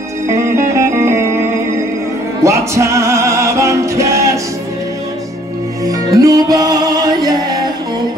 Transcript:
Wataban kes nuboye.